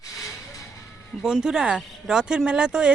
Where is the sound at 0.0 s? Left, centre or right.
Left.